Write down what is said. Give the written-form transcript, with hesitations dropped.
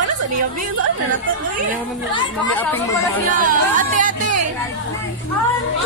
Ano sa niya, Bin? Saan na nato? Uy. Mami aping magbahala. Ate, ate.